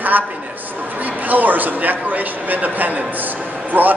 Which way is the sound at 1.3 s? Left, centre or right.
Right.